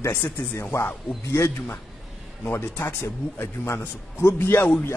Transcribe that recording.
The citizen hɔ a, obi adwuma na ɔde tax agu adwuma no so. Kuro biara wɔ.